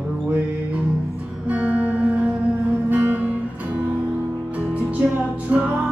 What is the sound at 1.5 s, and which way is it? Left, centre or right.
Music, centre.